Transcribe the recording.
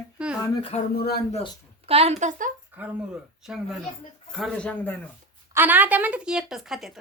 आम्ही खारमुर आणत असतो. काय आणत असतं? खारमुर शेंगदाणा, खारं शेंगदाणं. आणि आता म्हणतात की एकटंच खात्यात.